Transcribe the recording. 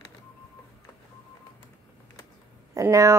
And now